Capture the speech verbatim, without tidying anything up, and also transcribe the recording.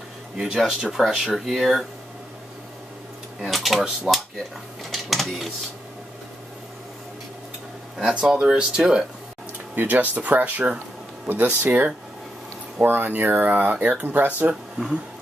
You adjust your pressure here, and of course lock it with these. And that's all there is to it. You adjust the pressure with this here, or on your uh, air compressor. Mm-hmm.